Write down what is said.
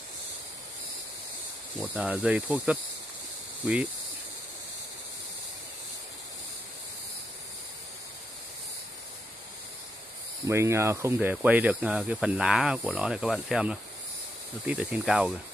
Một dây thuốc rất quý. Mình không thể quay được cái phần lá của nó để các bạn xem đâu. Nó tít ở trên cao kìa.